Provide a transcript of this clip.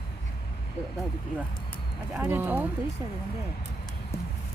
이거 놔줄게, 이거. 아직 안에 조금 더 있어야 되는데.